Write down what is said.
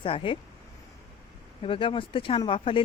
आहे. हे बघा, मस्त छान वाफ आलेली.